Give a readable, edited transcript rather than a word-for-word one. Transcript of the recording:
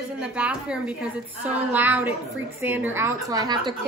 In the bathroom because it's so loud it freaks Xander out, so I have to.